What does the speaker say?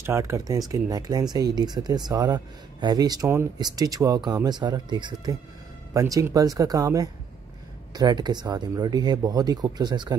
Start करते हैं इसके नेकलाइन से। ये देख सकते हैं सारा heavy stone stitch हुआ काम है सारा, देख सकते हैं पंचिंग पर्ल्स का काम है, थ्रेड के साथ एम्ब्रॉयडरी है, बहुत ही खूबसूरत है इसका।